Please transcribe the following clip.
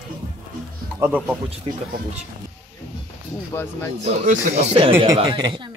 Adok papucsot, itt a papucs. Ú, bazd meg. Összekap. Tényleg elvágtam.